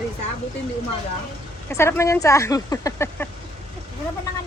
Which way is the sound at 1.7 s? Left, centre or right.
Centre.